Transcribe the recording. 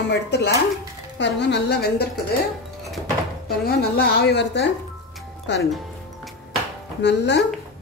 நம்ம எடுத்துடலாம். பாருங்கள், நல்லா வெந்திருக்குது. பாருங்கள், நல்லா ஆவி வரத பாருங்கள், நல்லா.